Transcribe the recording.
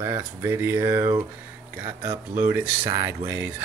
Last video got uploaded sideways.